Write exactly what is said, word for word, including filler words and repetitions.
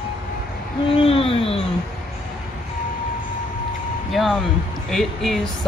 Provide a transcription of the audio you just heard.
Mmm. Yum. It is.